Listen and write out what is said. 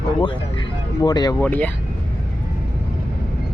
Bodiya Bodiya.